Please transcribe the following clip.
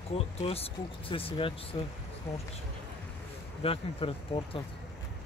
Тоест колкото е сега часа снощи. Бяхме пред портата.